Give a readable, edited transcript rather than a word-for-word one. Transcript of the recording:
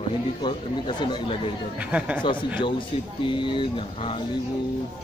Hindi kasi nailagay doon. So si Josephine, ng Hollywood.